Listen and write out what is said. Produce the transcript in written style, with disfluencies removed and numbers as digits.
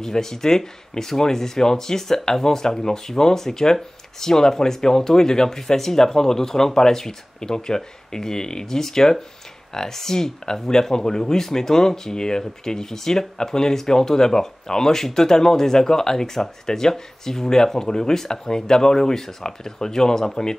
Vivacité, mais souvent les espérantistes avancent l'argument suivant, c'est que si on apprend l'espéranto, il devient plus facile d'apprendre d'autres langues par la suite. Et donc ils disent que si vous voulez apprendre le russe, mettons, qui est réputé difficile, apprenez l'espéranto d'abord. Alors moi, je suis totalement en désaccord avec ça. C'est-à-dire, si vous voulez apprendre le russe, apprenez d'abord le russe. Ça sera peut-être dur dans un premier